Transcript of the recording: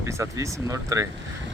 58 03.